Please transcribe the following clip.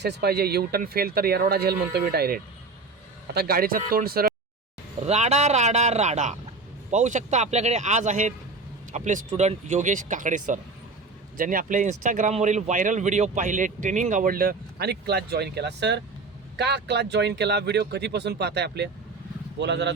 पाहिजे. U-turn fail तर Yerwada gel म्हणतो मी डायरेक्ट. आता गाडीचं तोंड सरळ. राडा राडा राडा. पाहू शकता, आपल्याकडे आज आहेत आपले स्टुडंट योगेश काकडे सर, ज्यांनी आपले इंस्टाग्रामवरील व्हायरल व्हिडिओ पाहिले, ट्रेनिंग आवडलं आणि क्लास जॉईन केला. सर, का क्लास जॉईन केला? व्हिडिओ कधीपासून पाहताय आपले? बोला जरा.